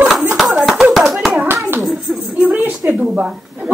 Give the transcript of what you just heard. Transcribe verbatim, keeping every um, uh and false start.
Микола, Люба, бери Ганю і вріжте дуба.